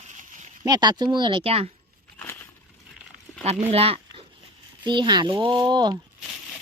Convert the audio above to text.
แม่ตัดซุมือเลยจ้า ตัดมือละ 4-5 โล